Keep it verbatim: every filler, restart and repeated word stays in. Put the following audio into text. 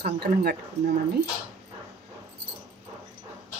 కంకణం కట్టుకుందామండి.